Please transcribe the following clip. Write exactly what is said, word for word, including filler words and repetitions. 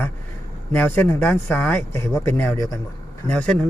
แนวเส้นทางด้านซ้ายจะเห็นว่าเป็นแนวเดียวกันหมด แนวเส้นทาง